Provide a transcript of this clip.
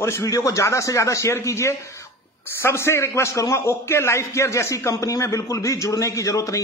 और इस वीडियो को ज्यादा से ज्यादा शेयर कीजिए। सबसे रिक्वेस्ट करूंगा, okay life care जैसी कंपनी में बिल्कुल भी जुड़ने की जरूरत नहीं।